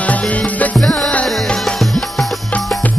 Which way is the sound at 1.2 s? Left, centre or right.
Centre.